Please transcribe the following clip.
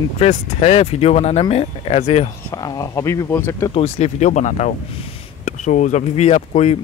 Interest है video बनाने में, as a hobby भी बोल सकते हो, तो इसलिए वीडियो बनाता हूँ। सो जब भी आप कोई